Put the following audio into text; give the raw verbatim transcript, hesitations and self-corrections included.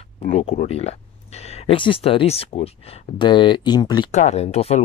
lucrurile. Există riscuri de implicare într-un fel.